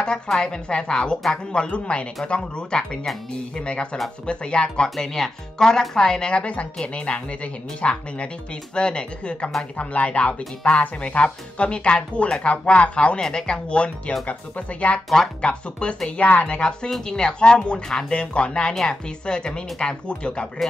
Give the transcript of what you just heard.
ถ้าใครเป็นแฟนสาวกดราก้อนบอลรุ่นใหม่เนี่ยก็ต้องรู้จักเป็นอย่างดีใช่ไหมครับสำหรับซูเปอร์ไซย่า God เลยเนี่ยก็ถ้าใครนะครับได้สังเกตในหนังเนี่ยจะเห็นมีฉากหนึ่งนะที่ฟรีเซอร์เนี่ยก็คือกำลังจะทำลายดาวเบจิต้าใช่ไหมครับก็มีการพูดแหละครับว่าเขาเนี่ยได้กังวลเกี่ยวกับซูเปอร์ไซย่า God กับซูเปอร์ไซย่านะครับซึ่งจริงๆเนี่ยข้อมูลฐานเดิมก่อนหน้าเนี่ยฟรีเซอร์จะไม่มีการพูดเกี่ยวกับเรื่อ